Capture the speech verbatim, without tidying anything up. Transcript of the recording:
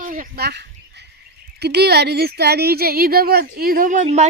बघू शकता किती भारी दिसतं. आणि इथे इथं पण इथं पण.